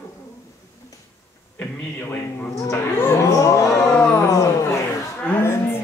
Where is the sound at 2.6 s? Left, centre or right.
Left.